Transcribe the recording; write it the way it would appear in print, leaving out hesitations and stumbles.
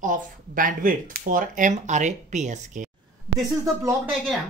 Of bandwidth for MRAPSK. This is the block diagram.